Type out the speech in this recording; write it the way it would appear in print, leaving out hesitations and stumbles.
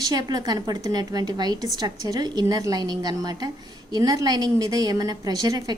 షేప్లో కనపడుతున్నటువంటి white structure inner lining అనమాట. Inner lining మీద ఏమైనా ప్రెషర్ ఎఫెక్ట్.